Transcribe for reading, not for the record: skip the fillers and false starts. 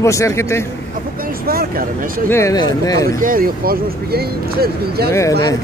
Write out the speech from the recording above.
Πώς έρχεται; Αφού κάνεις βάρκα ρε μέσα. Ναι. Το καλοκαίρι ο κόσμος πηγαίνει, ξέρεις, νοικιάζει βάρκα.